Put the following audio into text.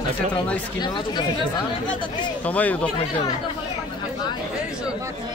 Na central na esquina lá do banco, tá? Toma aí o documento dele.